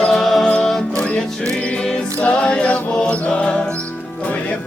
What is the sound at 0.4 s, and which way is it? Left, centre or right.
Music, centre.